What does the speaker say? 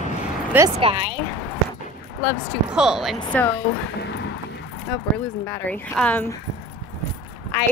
This guy loves to pull, and so, oh, we're losing battery. I